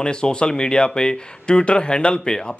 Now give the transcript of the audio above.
Social media पे, Twitter handle पे।